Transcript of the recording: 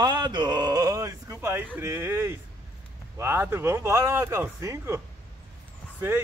2, desculpa aí, 3, 4, vambora, Marcão, 5, 6.